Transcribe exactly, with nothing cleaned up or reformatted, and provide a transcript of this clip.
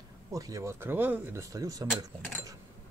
Вот я его открываю и достаю сам арифмометр.